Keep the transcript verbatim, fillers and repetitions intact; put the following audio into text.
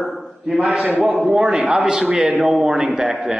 You might say, what warning? Obviously, we had no warning back then.